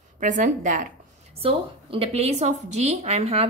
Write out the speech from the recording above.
present there. So in the place of G, I am having